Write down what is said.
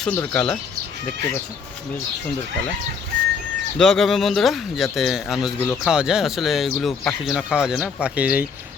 সুন্দর কালার দেখতে পাচ্ছেন, বেশ সুন্দর কালার। দোয়া করবেন বন্ধুরা যাতে আনাজগুলো খাওয়া যায়। আসলে এগুলো পাখির জন্য খাওয়া যায় না, পাখির এই।